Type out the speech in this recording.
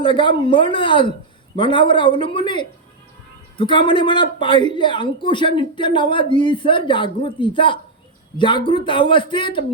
लगाम मन मनावर अवलंबून आहे. तुका म्हणे म्हणा पाहिजे अंकुश नित्य नवा दिस जागृतीचा. जागृत अवस्थेत.